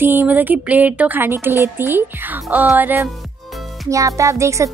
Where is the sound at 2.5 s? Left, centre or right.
Right.